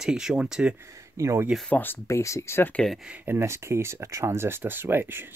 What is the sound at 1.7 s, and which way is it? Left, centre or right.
Speech, left.